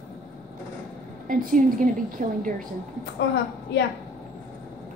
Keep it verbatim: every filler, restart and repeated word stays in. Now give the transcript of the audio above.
And soon's gonna be killing Durson. Uh-huh, yeah.